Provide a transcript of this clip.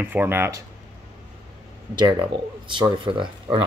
Format Daredevil. Sorry for the, or not.